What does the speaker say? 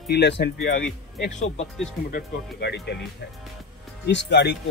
Keyless entry आ गई। 132 kilometre total गाड़ी चली है। इस गाड़ी को।